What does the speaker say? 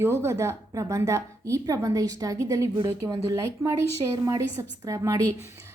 ಯೋಗದ ಪ್ರಬಂಧ. ಈ ಪ್ರಬಂಧ ಇಷ್ಟ ಆಗಿದ್ದಲ್ಲಿ ವಿಡಿಯೋಕ್ಕೆ ಒಂದು ಲೈಕ್ ಮಾಡಿ, ಶೇರ್ ಮಾಡಿ, ಸಬ್ಸ್ಕ್ರೈಬ್ ಮಾಡಿ.